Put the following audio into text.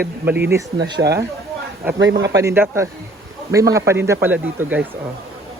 Malinis na siya. At may mga paninda pala dito, guys, oh.